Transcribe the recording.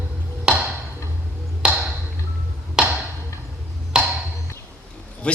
Вы